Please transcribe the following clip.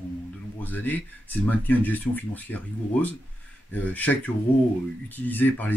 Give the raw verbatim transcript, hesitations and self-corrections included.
De nombreuses années, c'est de maintenir une gestion financière rigoureuse. Euh, chaque euro utilisé par les